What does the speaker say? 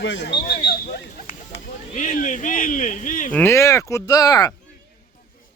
Вільний, вільний, вільний. Не, куда?